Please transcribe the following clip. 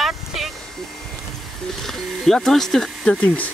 Ja, da ist der Dings.